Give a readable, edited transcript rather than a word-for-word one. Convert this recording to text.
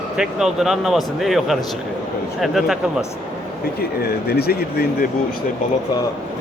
Tekne olduğunu anlamasın diye yukarı çıkıyor. Hem de takılmasın. Peki denize girdiğinde bu işte balata,